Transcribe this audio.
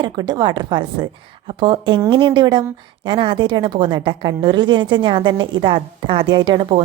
Karakkund waterfalls. അപ്പോൾ എങ്ങനെയുണ്ട് ഇവിടം? ഞാൻ ആദ്യമായിട്ടാണ് പോകുന്നത് കേട്ടോ. കണ്ണൂരിൽ ജനിച്ച ഞാൻ തന്നെ ഇത് ആദ്യമായിട്ടാണ് പോകുന്നത്.